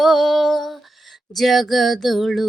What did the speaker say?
ಜಗದೊಳು.